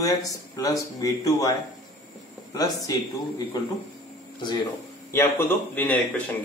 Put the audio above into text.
X plus b2y plus c2 equal to 0। ये आपको दो लीनियर इक्वेशन।